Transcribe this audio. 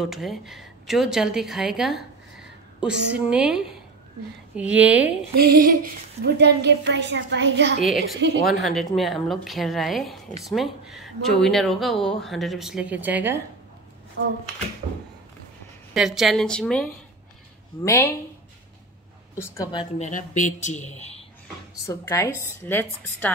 है, जो जल्दी खाएगा उसने ये भूटान के पैसा पाएगा। ये 100 में हम लोग खेल रहा है। इसमें जो विनर होगा वो 100 रुपीज लेके जाएगा। फिर चैलेंज में मैं, उसका बाद मेरा बेटी है। So guys, let's start.